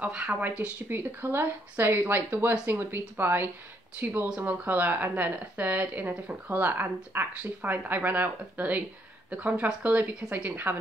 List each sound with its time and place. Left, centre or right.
0.0 s speech: centre